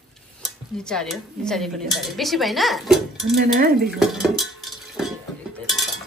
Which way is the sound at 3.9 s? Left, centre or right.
Centre.